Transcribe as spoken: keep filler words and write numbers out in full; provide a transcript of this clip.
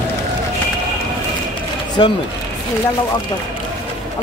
سمي. بسم الله، الله أكبر.